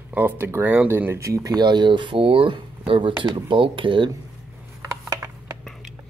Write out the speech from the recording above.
Off the ground in the GPIO4 over to the bulkhead.